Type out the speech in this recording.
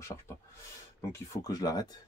Recharge pas. Donc il faut que je l'arrête.